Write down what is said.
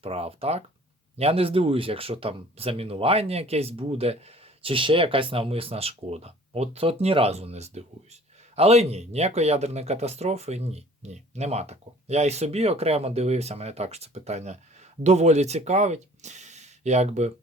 Справ, так? Я не здивуюсь, якщо там замінування якесь буде, чи ще якась навмисна шкода. От ні разу не здивуюсь. Але ні, ніякої ядерної катастрофи, ні, нема такого. Я і собі окремо дивився, мене також це питання доволі цікавить. Якби.